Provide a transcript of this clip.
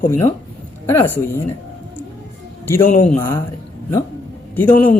ဟုတ်ပြီနော်။အဲ့ဒါဆိုရင်တဲ့ဒီသုံးလုံးကတဲ့နော်ဒီသုံးလုံး။